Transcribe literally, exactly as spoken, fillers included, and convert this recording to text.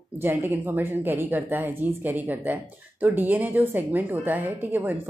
Genetic information carry करता है, jeans carry करता है। तो डीएनए जो सेगमेंट होता है, ठीक है, वो।